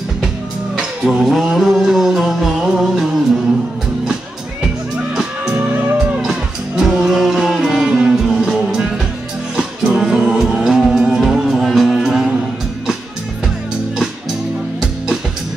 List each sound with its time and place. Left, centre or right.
0.7 s music: centre
6.8 s music: centre